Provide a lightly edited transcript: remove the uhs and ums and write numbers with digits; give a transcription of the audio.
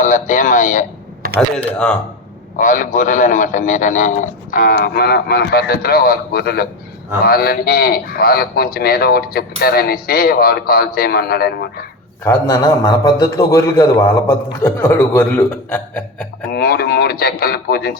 వాళ్ళ తేమయ్య. అదే అదే. వాళ్ళు గొర్రెలు అనమాట. మీరనే మన పద్ధతిలో వాళ్ళు గొర్రెలు. వాళ్ళని వాళ్ళకు కొంచెం ఏదో ఒకటి చెప్తారనేసి వాడు కాల్ చేయమన్నాడు అనమాట. కాదు నాన్న, మన పద్ధతిలో గొర్రెలు కాదు, వాళ్ళ పద్ధతిలో వాడు గొర్రెలు. మూడు మూడు చెక్కల్ని పూజించ.